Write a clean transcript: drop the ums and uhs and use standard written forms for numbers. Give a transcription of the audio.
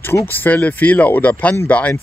Betrugsfälle, Fehler oder Pannen beeinflussen.